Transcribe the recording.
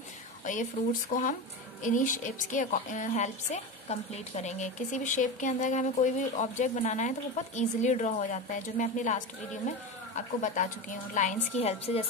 और ये फ्रूट्स को हम इन्हीं शेप्स की हेल्प से कंप्लीट करेंगे। किसी भी शेप के अंदर अगर हमें कोई भी ऑब्जेक्ट बनाना है तो वो बहुत ईजिली ड्रॉ हो जाता है, जो मैं अपनी लास्ट वीडियो में आपको बता चुकी हूँ लाइंस की हेल्प से। जैसे।